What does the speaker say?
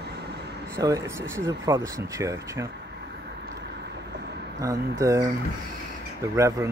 So this is a Protestant church, yeah. And the Reverend